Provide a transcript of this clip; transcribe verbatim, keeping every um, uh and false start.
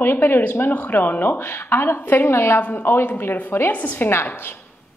Πολύ περιορισμένο χρόνο, άρα θέλουν να λάβουν όλη την πληροφορία σε σφινάκι.